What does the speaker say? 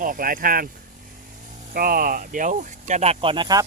ออกหลายทาง ก็เดี๋ยวจะดักก่อนนะครับ